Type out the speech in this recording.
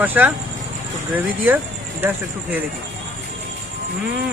কষা, তো গ্রেভি দিয়ে জাস্ট একটু খেয়ে দেখি।